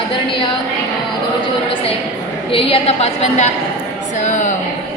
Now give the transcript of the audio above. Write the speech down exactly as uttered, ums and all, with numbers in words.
आदरणीय धवलजी वरोडे साहेब हेही आता पाचव्यांदा स.